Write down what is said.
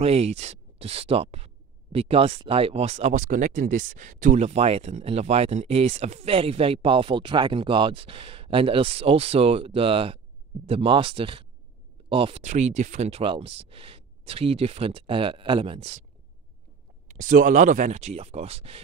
Afraid to stop because I was connecting this to Leviathan, and Leviathan is a very, very powerful dragon god, and is also the master of three different realms, three different elements. So a lot of energy, of course.